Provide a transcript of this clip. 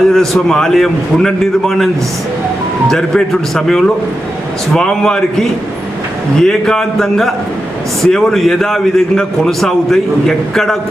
స్వామి ఆలయం పునర్నిర్మాణం జరిపేటువంటి సమయంలో స్వామివారికి ఏకాంతంగా సేవలు యథావిధంగా కొనసాగుతాయి. ఎక్కడ.